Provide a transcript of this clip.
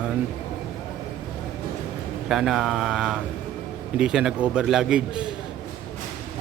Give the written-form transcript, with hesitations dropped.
Sana hindi siya nag-over luggage.